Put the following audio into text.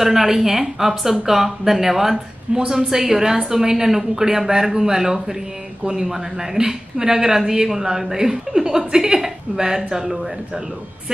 करने वाली हैं। आप सबका धन्यवाद। मौसम सही हो रहा है आज तो मैं इन्हें कुकड़ियां बाहर घुमा लो, फिर ये कोनी मानन लग रहे। मेरा घर जी ये कौन लगता है बाहर चलो बाहर चलो।